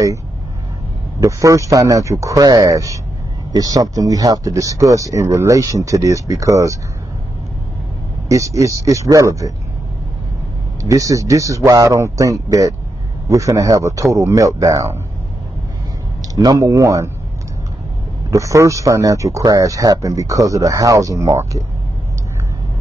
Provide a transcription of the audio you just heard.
The first financial crash is something we have to discuss in relation to this because it's relevant. This is why I don't think that we're going to have a total meltdown. Number one, the first financial crash happened because of the housing market.